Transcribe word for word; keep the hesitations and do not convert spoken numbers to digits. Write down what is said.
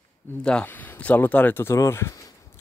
Da, salutare tuturor!